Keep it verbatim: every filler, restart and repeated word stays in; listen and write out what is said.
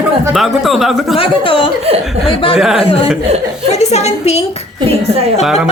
Bago to, bago to. Bago to. May bago Ayan. yun. Pwede sa akin pink. Pink sa'yo. Para.